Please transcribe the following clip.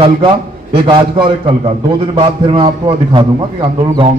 कल का, एक आज का और एक कल का। 2 दिन बाद फिर मैं आपको दिखा दूंगा कि आंदोलन गांव।